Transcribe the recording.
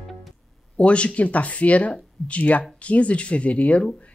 Hoje, quinta-feira, dia 15 de fevereiro,